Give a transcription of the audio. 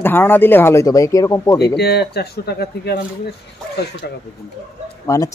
ধারণা দিলে ভালোই তো ভাই, কিরকম পড়বে? এটা 400 টাকা থেকে আরম্ভ করে 600 টাকা পর্যন্ত। মানে।